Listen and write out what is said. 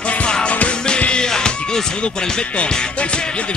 Dedicado un saludo para el Beto y su taller de.